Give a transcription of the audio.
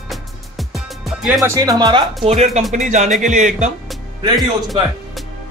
अब ये मशीन हमारा कोरियर कंपनी जाने के लिए एकदम रेडी हो चुका है।